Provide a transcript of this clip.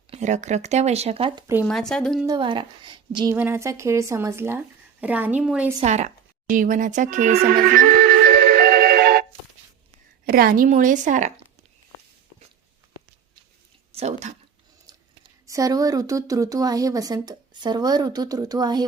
रखरखत्या वैशाखात प्रेमाचा धुंद वारा, जीवनाचा खेळ समजला राणीमुळे सारा. जीवनाचा खेळ समजला राणीमुळे सारा. चौथा, सर्व ऋतूत ऋतू आहे वसंत, सर्व ऋतूत ऋतू आहे.